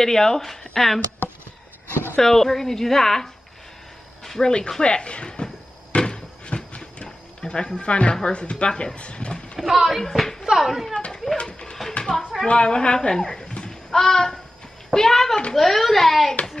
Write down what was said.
Video. So we're going to do that really quick. If I can find our horse's buckets. Phone. Phone. Why? What happened? We have a blue legs.